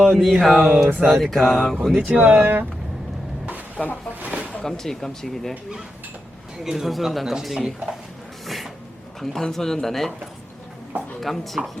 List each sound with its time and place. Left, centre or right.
0.0 s speech: centre
2.0 s speech: right
3.8 s speech: left
4.2 s a sound: right
4.6 s speech: centre
6.7 s speech: centre
8.4 s a sound: centre
9.2 s speech: centre
11.2 s speech: centre